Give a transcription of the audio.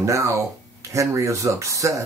Now, Henry is upset.